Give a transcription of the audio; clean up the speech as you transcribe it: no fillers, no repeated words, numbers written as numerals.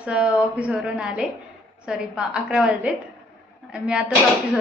ऑफिसवरून आले, सॉरी, 11 वाजलेत. मी आताच ऑफिसवरून.